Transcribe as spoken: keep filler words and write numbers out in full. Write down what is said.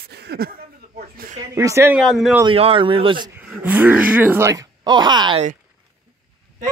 We were standing out in the middle of the yard and we were just, it's like, oh, hi.